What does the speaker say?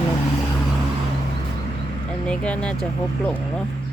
อันนี้ก็น่าจะฮกหลงเนาะ